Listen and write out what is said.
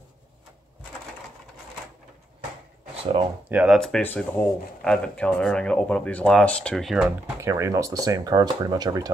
So yeah, that's basically the whole advent calendar. And I'm going to open up these last two here on camera, even though it's the same cards pretty much every time.